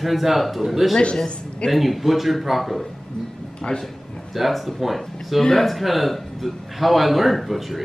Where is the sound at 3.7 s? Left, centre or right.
Left.